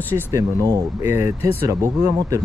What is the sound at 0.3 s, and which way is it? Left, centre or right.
Speech, right.